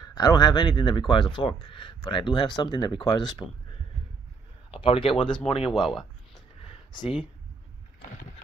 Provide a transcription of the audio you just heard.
I don't have anything that requires a fork, but I do have something that requires a spoon. I'll probably get one this morning in Wawa. See?